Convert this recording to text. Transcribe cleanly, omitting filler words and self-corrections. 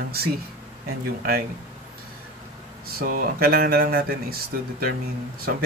C and yung I. So, ang kailangan na lang natin is to determine, so ang